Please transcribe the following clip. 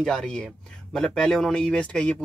जा रही है। मतलब पहले उन्होंने ई वेस्ट का ये।